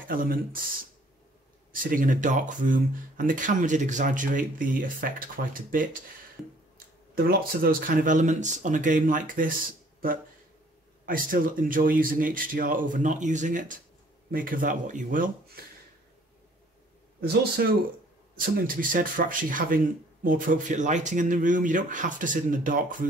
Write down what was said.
Elements sitting in a dark room, and the camera did exaggerate the effect quite a bit. There are lots of those kind of elements on a game like this, but I still enjoy using HDR over not using it. Make of that what you will. There's also something to be said for actually having more appropriate lighting in the room. You don't have to sit in a dark room.